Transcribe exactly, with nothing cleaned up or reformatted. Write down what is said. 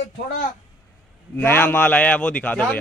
थोड़ा नया माल आया है वो दिखा दो भैया।